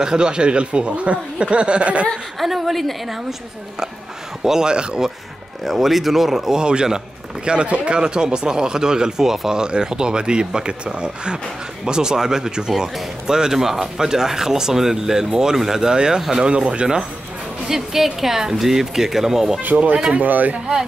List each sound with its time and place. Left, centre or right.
0.0 s speech: right
2.4 s a woman's voice: centre
4.4 s speech: centre
5.7 s a woman's voice: centre
6.5 s speech: right
9.6 s speech: right
16.4 s speech: right
17.6 s speech: centre
20.2 s speech: right
20.5 s speech: centre